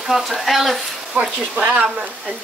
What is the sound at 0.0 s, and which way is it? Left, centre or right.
Speech, centre.